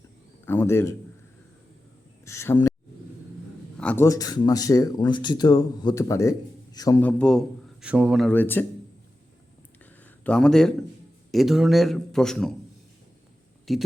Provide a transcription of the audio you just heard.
আমাদের সামনে আগস্ট মাসে অনুষ্ঠিত হতে পারে, সম্ভাব্য সম্ভাবনা রয়েছে। তো আমাদের এ ধরনের প্রশ্ন তৃতীয়।